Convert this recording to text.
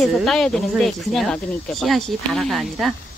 해서 따야 되는데 그냥 놔두니까 씨앗이 발아가 아니라.